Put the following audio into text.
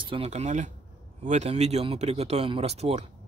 На канале. В этом видео мы приготовим раствор.